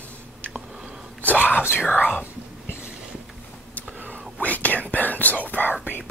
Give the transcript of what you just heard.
So how's your weekend been so far, people?